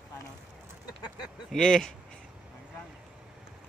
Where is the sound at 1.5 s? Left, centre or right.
Centre.